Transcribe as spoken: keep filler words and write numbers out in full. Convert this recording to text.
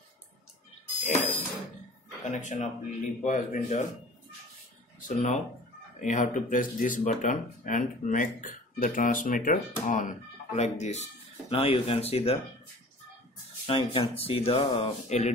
Yes, connection of LiPo has been done. So now you have to press this button and make the transmitter on like this. Now you can see the now you can see the uh, L E D.